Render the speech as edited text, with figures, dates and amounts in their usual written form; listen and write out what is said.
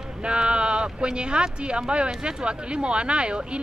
Na kwenye hati ambayo wenzetu wa kilimo wanayo.